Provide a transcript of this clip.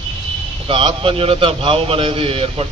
ఒక ఆత్మన్యూనత భావం అనేది ఏర్పడుతుంది.